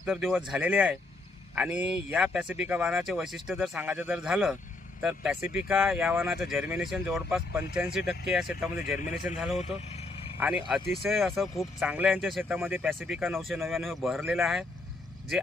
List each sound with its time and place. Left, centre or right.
0.0 s speech: centre
9.0 s a man's voice: left
10.7 s speech: centre